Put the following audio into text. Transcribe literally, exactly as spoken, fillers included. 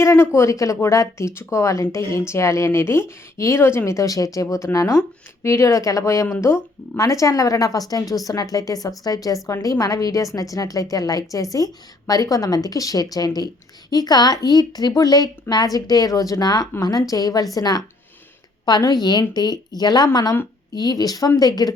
తీరని కోరికలు కూడా తీర్చుకోవాలంటే ఏం చేయాలి అనేది ఈరోజు మీతో షేర్ చేయబోతున్నాను. వీడియోలోకి వెళ్ళబోయే ముందు మన ఛానల్ ఎవరైనా ఫస్ట్ టైం చూస్తున్నట్లయితే సబ్స్క్రైబ్ చేసుకోండి. మన వీడియోస్ నచ్చినట్లయితే లైక్ చేసి మరికొంతమందికి షేర్ చేయండి. ఇక ఈ triple eight magic day రోజున మనం చేయవలసిన పను ఏంటి, ఎలా మనం ఈ విశ్వం దగ్గర